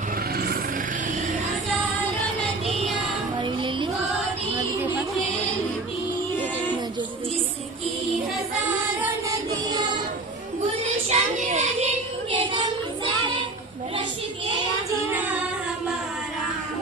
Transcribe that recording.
जिसकी हजारों नदियाँ हमारी भी ले ली, गोदी में खेलती हैं, जिसकी हजारों नदियाँ गुलशन है जिनके दम से रश्के जिना हमारा।